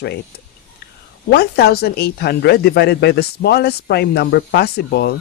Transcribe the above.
Rate. 1,800 divided by the smallest prime number possible.